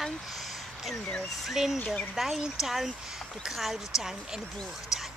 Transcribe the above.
En de vlinderbijentuin, de kruidentuin en de boerentuin.